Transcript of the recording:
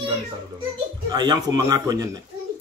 A yan fo ma ŋa to ɲenne.